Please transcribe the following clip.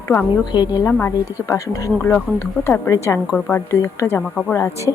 একটু আমিও খেয়ে নিলাম। আর এইদিকে বাসন টাসনগুলো এখন ধোবো, তারপরে চান করবো। আর দুই একটা জামা কাপড় আছে।